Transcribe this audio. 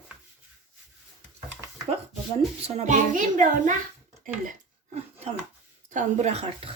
Bak babaannem sana böyle. Geldim bir ona. Elle. Hah, tamam. Tamam, bırak artık.